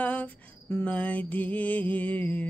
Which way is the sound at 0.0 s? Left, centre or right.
Left.